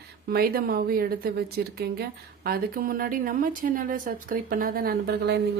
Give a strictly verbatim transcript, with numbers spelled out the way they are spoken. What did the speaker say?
மைதா மாவு எடுத்து வச்சுருக்கேங்க. அதுக்கு முன்னாடி நம்ம சேனலை சப்ஸ்கிரைப் பண்ணாத நண்பர்களாக இருந்தீங்க.